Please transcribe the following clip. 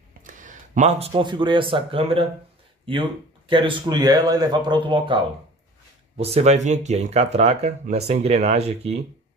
Marcos, configurei essa câmera e eu quero excluir ela e levar para outro local. Você vai vir aqui, ó, em catraca, nessa engrenagem aqui.